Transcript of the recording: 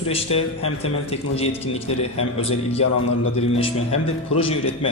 Süreçte hem temel teknoloji yetkinlikleri hem özel ilgi alanlarında derinleşme hem de proje üretme.